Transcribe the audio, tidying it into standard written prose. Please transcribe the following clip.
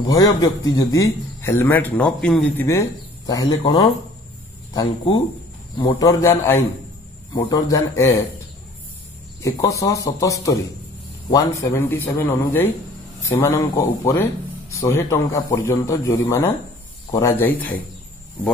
ଉଭୟ ବ୍ୟକ୍ତି ଯଦି ହେଲମେଟ ନ ପିନ୍ଧିଥିବେ, ତାହେଲେ କ'ଣ ତାଙ୍କୁ ମୋଟରଯାନ ଆଇନ, ମୋଟରଯାନ ଆକ୍ଟ 177, 177 ଅନୁଯାୟୀ ସେମାନଙ୍କ ଉପରେ 100 ଟଙ୍କା ପର୍ଯ୍ୟନ୍ତ ଜୋରିମାନା କରାଯାଇଥାଏ।